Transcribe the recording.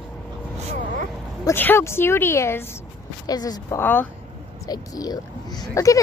Look how cute he is. Here's his ball. So cute. Look at